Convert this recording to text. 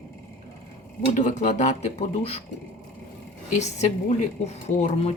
Буду викладати подушку із цибулі у форму.